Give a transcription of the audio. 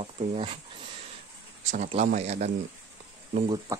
Waktunya sangat lama ya, dan nunggu.